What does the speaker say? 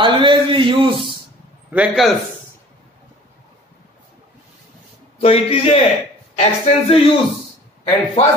Always we use vehicles. So it is a extensive use, and first.